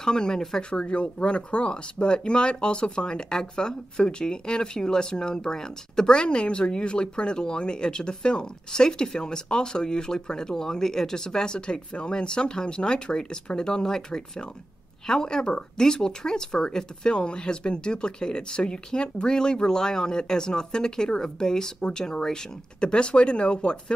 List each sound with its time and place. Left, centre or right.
0.0 s speech: left
0.6 s speech: left
22.8 s speech: left